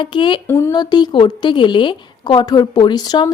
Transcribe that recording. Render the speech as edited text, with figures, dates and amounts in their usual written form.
উন্নতি করতে গেলে কঠোর পরিশ্রম।